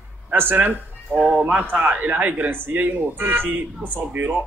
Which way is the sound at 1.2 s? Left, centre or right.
Right.